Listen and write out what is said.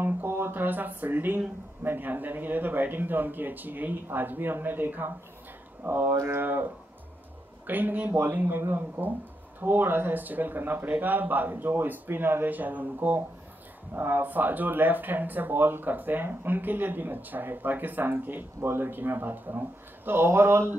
उनको थोड़ा सा फील्डिंग में ध्यान देने की जरूरत है। बैटिंग तो उनकी अच्छी है ही, आज भी हमने देखा, और कहीं ना कहीं बॉलिंग में भी उनको थोड़ा सा स्ट्रगल करना पड़ेगा। जो स्पिनर है शायद उनको जो लेफ्ट हैंड से बॉल करते हैं उनके लिए दिन अच्छा है, पाकिस्तान के बॉलर की मैं बात करूं तो। ओवरऑल।